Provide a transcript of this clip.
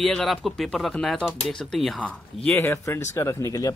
ये अगर आपको पेपर रखना है तो आप देख सकते हैं यहाँ ये है फ्रेंड इसका रखने के लिए।